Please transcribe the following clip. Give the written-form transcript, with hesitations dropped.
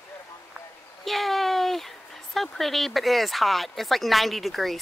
Yay! So pretty, but it is hot. It's like 90 degrees.